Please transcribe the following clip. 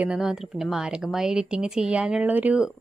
മാത്രം. പിന്നെ മാരകമായ എഡിറ്റിങ് ചെയ്യാനുള്ളൊരു